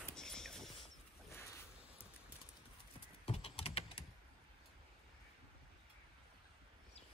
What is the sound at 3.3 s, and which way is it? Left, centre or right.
Typing, centre.